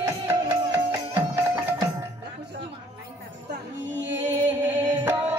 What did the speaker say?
କିଏ ହେବ?